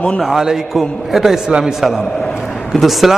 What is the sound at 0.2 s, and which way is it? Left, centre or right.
A man's voice, centre.